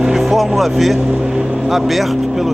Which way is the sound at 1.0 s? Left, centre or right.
Centre.